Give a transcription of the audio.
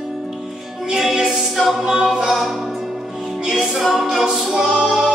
Nie jest to mowa, nie są to słowa.